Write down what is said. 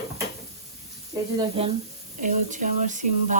এই যে দেখেন, এ হচ্ছে আমার সিম।